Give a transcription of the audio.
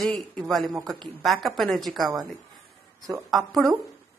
ఇవ్వాలి మొక్కకి, backup energy కావాలి. సో అప్పుడు